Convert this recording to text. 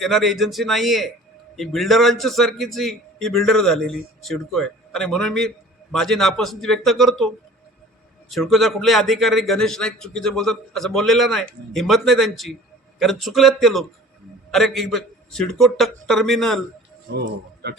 देणारी एजन्सी नाहीये. ही बिल्डरांच्या सारखीच ही बिल्डर झालेली सिडको आहे. आणि म्हणून मी माझी नापसंती व्यक्त करतो. सिडकोचा कुठलाही अधिकारी गणेश नाईक चुकीचे बोलतात असं बोललेला नाही, हिंमत नाही त्यांची, कारण चुकलेत ते लोक. अरे, सिडको टक टर्मिनल. हो.